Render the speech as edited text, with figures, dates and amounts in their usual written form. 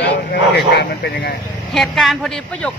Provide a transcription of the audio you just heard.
แล้วเหตุการณ์มันเป็นยังไง เหตุการณ์พอดีประโยค